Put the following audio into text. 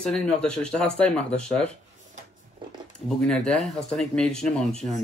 Hastaneye arkadaşlar, işte hastayım arkadaşlar. Bugünlerde hastaneye gitmeyi düşünüyorum onun için yani.